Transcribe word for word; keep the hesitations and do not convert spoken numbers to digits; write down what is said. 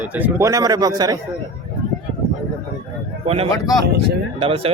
వచ్చేసి phone number చెప్పు ఒకసారి. Phone number double seven.